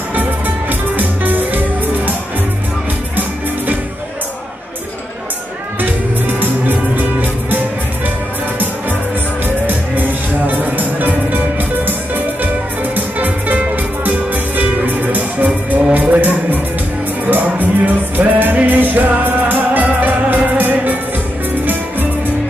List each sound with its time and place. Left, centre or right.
0.1 s music: right
5.8 s music: right
9.7 s music: right
12.9 s music: right